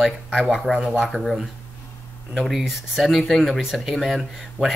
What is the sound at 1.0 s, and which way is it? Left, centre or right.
Speech, centre.